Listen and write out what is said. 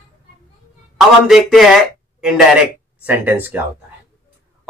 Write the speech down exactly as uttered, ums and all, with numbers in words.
अब हम देखते हैं इनडायरेक्ट सेंटेंस क्या होता है।